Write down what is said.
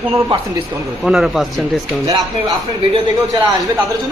15% discount করে। 15% discount. যারা আপনার ভিডিও দেখেও যারা আসবে তাদের জন্য।